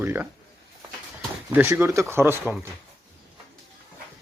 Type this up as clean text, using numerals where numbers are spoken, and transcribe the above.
দেশি গরুতে খরচ কম তো।